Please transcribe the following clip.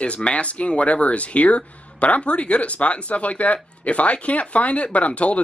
is masking whatever is here, but I'm pretty good at spotting stuff like that. If I can't find it, but I'm told